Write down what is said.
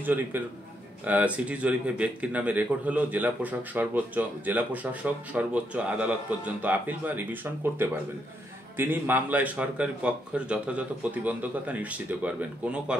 City জরিপে ব্যক্তির নামে রেকর্ড হলেও জেলা প্রশাসক সর্বোচ্চ আদালত পর্যন্ত আপিল বা রিভিশন করতে পারবেন। তিনি মামলায় সরকারি পক্ষের যথাযথ প্রতিবন্ধকতা নিশ্চিত করবেন। কোনো।